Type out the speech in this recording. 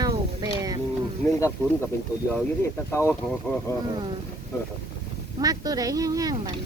98 1กับ0ก็เป็นตัวเดียวอยู่ที่ตะเกา มักตัวใดแห้งๆบัด